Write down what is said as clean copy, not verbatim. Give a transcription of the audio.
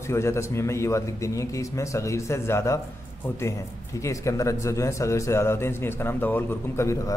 उसकी वजह तस्मिया में ये बात लिख देनी है कि इसमें सग़ीर से ज़्यादा होते हैं, ठीक है। इसके अंदर अज्जा जो है सग़ीर से ज़्यादा होते हैं, इसलिए इसका नाम दवाउल कुरकुम कबीर रखा।